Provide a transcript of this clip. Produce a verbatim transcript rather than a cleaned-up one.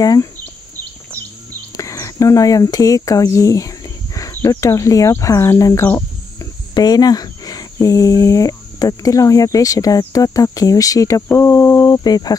Nó nói em thi cầu gì lúc đầu liếu phà nâng cậu bé nè thì tôi tí lo ya bé sẽ là tôi tao kiểu gì đó bố bé phà.